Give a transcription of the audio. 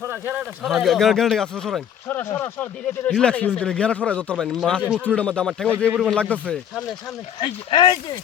হ্যাঁ, গেরাটা আছে সরাই। সরা সরা সরা, ধীরে ধীরে। রিল্যাক্স করে গেরা সরাই যত পারবেন। মাছ প্রচুর, এটার মধ্যে আমার ঠেঙ্গো যে পরিমাণ লাগতেছে। সামনে সামনে, এই যে এই যে।